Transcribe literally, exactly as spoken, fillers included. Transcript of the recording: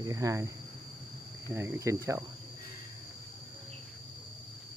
Thứ hai, cái này cũng trên chậu.